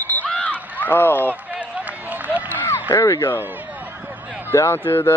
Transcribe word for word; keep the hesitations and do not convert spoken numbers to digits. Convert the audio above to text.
Oh. Here we go. Down to the